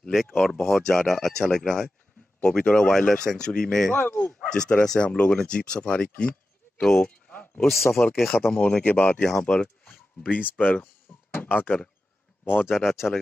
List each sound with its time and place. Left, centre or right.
0.1 s speech: centre
0.4 s speech: centre
3.9 s speech: left
4.3 s speech: centre
7.0 s a sound: left
7.6 s speech: centre
8.6 s speech: left
12.7 s speech: centre